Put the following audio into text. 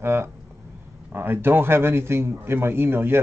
I don't have anything in my email yet.